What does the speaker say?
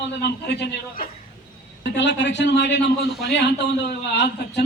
ಒಂದು ನಮ್ಮ ಕರೆಕ್ಷನ್ ಇರೋ ಅದಕ್ಕೆಲ್ಲ ಕರೆಕ್ಷನ್ ಮಾಡಿ ನಮಗೊಂದು ಕೊನೆಯ ಹಂತ ಒಂದು ಆದ ತಕ್ಷಣ.